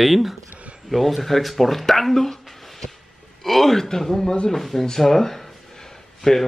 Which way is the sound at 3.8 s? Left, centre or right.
Centre.